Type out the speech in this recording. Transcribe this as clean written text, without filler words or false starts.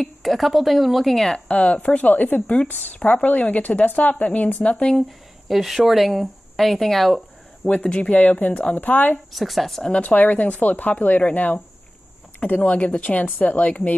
A couple things I'm looking at. First of all, if it boots properly and we get to desktop, that means nothing is shorting anything out with the GPIO pins on the Pi. Success. And that's why everything's fully populated right now. I didn't want to give the chance that like maybe